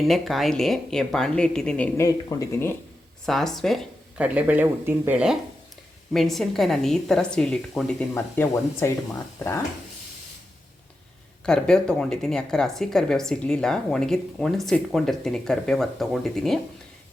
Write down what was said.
ಎಣ್ಣೆ ಕಾಯಿಲೆ ಬಾಣಲೆ ಇಟ್ಟಿದ್ದೀನಿ, ಎಣ್ಣೆ ಇಟ್ಕೊಂಡಿದ್ದೀನಿ. ಸಾಸಿವೆ, ಕಡಲೆಬೇಳೆ, ಉದ್ದಿನಬೇಳೆ, ಮೆಣಸಿನ್ಕಾಯಿ ನಾನು ಈ ಥರ ಸೀಳಿಟ್ಕೊಂಡಿದ್ದೀನಿ, ಮಧ್ಯೆ ಒಂದು ಸೈಡ್ ಮಾತ್ರ. ಕರಿಬೇವು ತೊಗೊಂಡಿದ್ದೀನಿ, ಯಾಕಂದ್ರೆ ಹಸಿ ಕರಿಬೇವು ಸಿಗಲಿಲ್ಲ, ಒಣಗಿಸಿಟ್ಕೊಂಡಿರ್ತೀನಿ ಕರಿಬೇವು, ಅದು ತೊಗೊಂಡಿದ್ದೀನಿ.